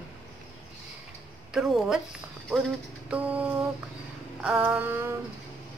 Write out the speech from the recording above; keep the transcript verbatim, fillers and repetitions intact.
Terus untuk um,